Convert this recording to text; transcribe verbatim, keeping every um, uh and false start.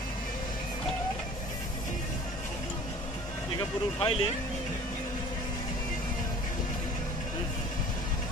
एक पूरा उठा ले।